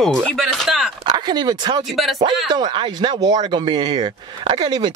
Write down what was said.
You better stop. I can't even talk to you. You better stop. Why you throwing ice? Now water going to be in here. I can't even.